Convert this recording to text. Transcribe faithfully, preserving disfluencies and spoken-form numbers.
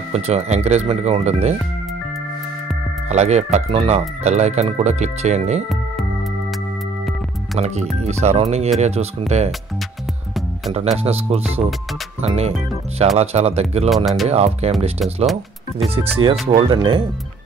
కొంచెం ఎంకరేజ్మెంట్గా ఉంటుంది. అలాగే పక్కనున్న బెల్ ఐకాన్ కూడా క్లిక్ చేయండి. మనకి ఈ సరౌండింగ్ ఏరియా చూసుకుంటే ఇంటర్నేషనల్ స్కూల్స్ అన్నీ చాలా చాలా దగ్గరలో ఉన్నాయండి, హాఫ్ కేఎం డిస్టెన్స్లో. ఇది six years old అండి.